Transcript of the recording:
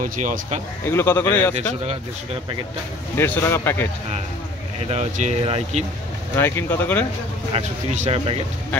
হচ্ছে অস্কার। এগুলো কত করে? 150 টাকা, 150 টাকা প্যাকেটটা। 150 টাকা প্যাকেট। হ্যাঁ, এটা হচ্ছে রাইকিন। রাইকিন কত করে? 130 টাকা প্যাকেট।